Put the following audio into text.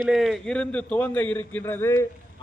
இருந்து துவங்க இருக்கின்றது.